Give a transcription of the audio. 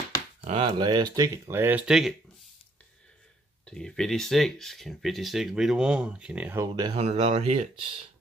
All right, last ticket, last ticket. Ticket 56. Can 56 be the one? Can it hold that $100 hits?